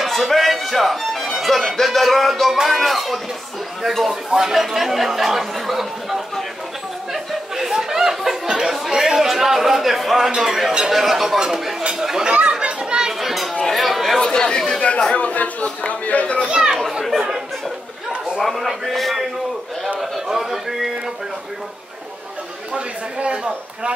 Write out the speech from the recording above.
Cveća za deda Radovana od njegovog fana. Jesi vidio šta rade fanovi dede Radovanovi? Evo te, evo te ću da ti dam ja. Ovamo na binu, na binu, pa ja primam. Može i za kraj jedno.